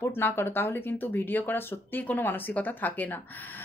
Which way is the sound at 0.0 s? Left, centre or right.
Left.